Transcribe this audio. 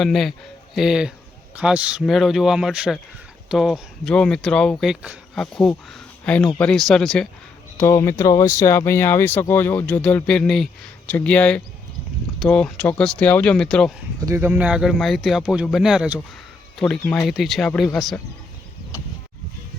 અને એ ખાસ મેળો જોવા મળશે. તો જો મિત્રો, આવું કંઈક આખું અહીંનું પરિસર છે. તો મિત્રો, અવશ્ય આપ અહીંયા આવી શકો છો જોધલપીરની જગ્યાએ. તો ચોક્કસથી આવજો મિત્રો. હજી તમને આગળ માહિતી આપું છું, બન્યા રહેજો. થોડીક માહિતી છે આપણી પાસે.